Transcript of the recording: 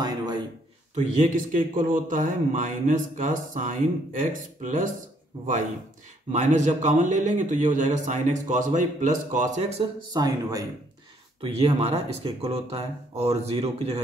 Sine y. तो ये किसके इक्वल होता है, माइनस का sine x plus y. Minus जब कॉमन ले लेंगे तो ये हो जाएगा sine x cos y plus cos x sine y. तो ये हमारा इसके इक्वल होता है और जीरो की जगह।